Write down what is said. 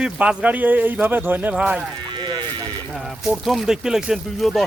বাস গাড়ি এইভাবে ধয় না ভাই? হ্যাঁ, প্রথম দেখতে লাগছেন প্রিয়।